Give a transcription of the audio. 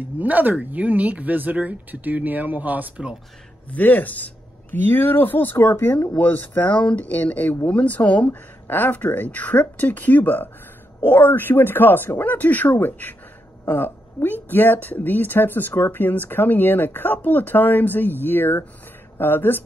Another unique visitor to Dewdney Animal Hospital. This beautiful scorpion was found in a woman's home after a trip to Cuba, or she went to Costco. We're not too sure which. We get these types of scorpions coming in a couple of times a year. This